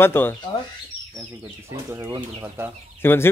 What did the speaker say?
¿Cuánto? Ajá. En 55 segundos le faltaba. 55.